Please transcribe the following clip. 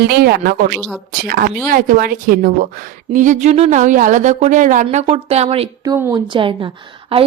দিয়েই রান্না করবো ভাবছি, আমিও একেবারে খেয়ে নেবো। নিজের জন্য না ওই আলাদা করে আর রান্না করতে আমার একটুও মন চায় না। আর।